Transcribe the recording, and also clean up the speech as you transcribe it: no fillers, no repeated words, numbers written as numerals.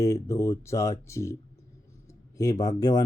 दो चा ची. हे भाग्यवान.